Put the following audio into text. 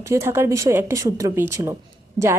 সক্রিয় থাকার বিষয়ে একটি সূত্র পেয়েছিল, যার।